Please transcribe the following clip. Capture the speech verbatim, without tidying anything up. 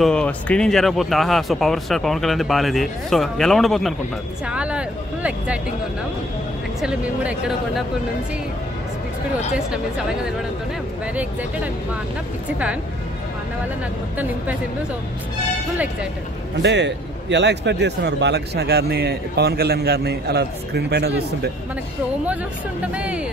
So screening జరగబోతుంది ఆహా. So power star Pawan Kalyan బాలేదు. సో ఎలా ఉండబోతుంది అనుకుంటున్నారు? చాలా ఫుల్ ఎగ్జైటింగ్ ఉన్నాం. యాక్చువల్లీ మేము కూడా ఎక్కడో కొండాపూర్ నుంచి స్పీడ్ స్పీడ్ వచ్చేసినాం. మీరు సడన్గా తెలవడంతోనే very excited. And మా అన్న పిచ్చి ఫ్యాన్, మా అన్న వల్ల నాకు మొత్తం నింపేసిండు. So full excited. అంటే ఎలా ఎక్స్పెక్ట్ చేస్తున్నారు బాలకృష్ణ గారిని, పవన్ కళ్యాణ్ గారిని అలా స్క్రీన్ పైన చూస్తుంటే? మనకి ప్రోమో చూస్తుంటేనే.